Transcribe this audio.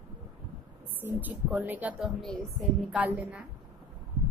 SIM chip खोलने का, तो हमें इसे निकाल लेना है।